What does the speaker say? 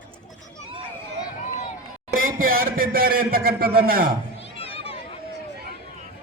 ರೀತಿ ಆಡ್ತಿದ್ದಾರೆ ಅಂತಕ್ಕಂಥದ್ದನ್ನ.